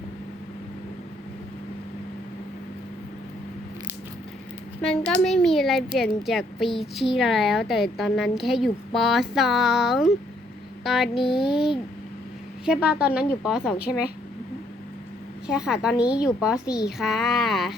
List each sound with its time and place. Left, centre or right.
4.8 s a woman's voice: centre
13.7 s a woman's voice: left
15.4 s a woman's voice: centre